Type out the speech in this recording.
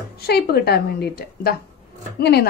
Shape കിട്ടാൻ വേണ്ടിയിട്ട്. ഇതാ ഇങ്ങനെ.